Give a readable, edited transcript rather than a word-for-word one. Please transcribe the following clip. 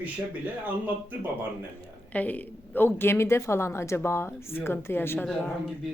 İşe bile anlattı babaannem yani. O gemide falan acaba sıkıntı Yok, gemide yaşadılar mı? Herhangi bir